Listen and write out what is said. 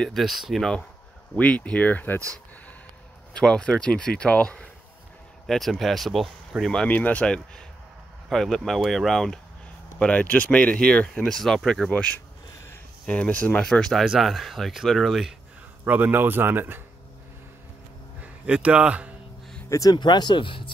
This, you know, wheat here that's 12, 13 feet tall, that's impassable pretty much. I mean, unless I probably lipped my way around, but I just made it here, and this is all prickerbush. And this is my first eyes on, like literally rubbing nose on it. It's impressive.